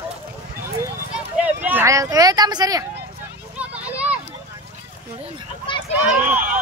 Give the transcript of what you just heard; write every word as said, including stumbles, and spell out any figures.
ಏ ತಮ್ಮ ಸರಿ.